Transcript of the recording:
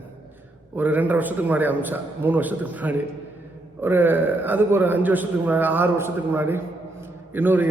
ஒரு 2.5 வருஷத்துக்கு முன்னாடி அமிச்சா, 3 வருஷத்துக்கு முன்னாடி, அதுக்கு ஒரு 5 வருஷத்துக்கு முன்னாடி, 6 வருஷத்துக்கு முன்னாடி இன்னொரு.